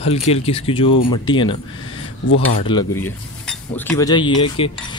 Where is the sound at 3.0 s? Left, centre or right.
Centre.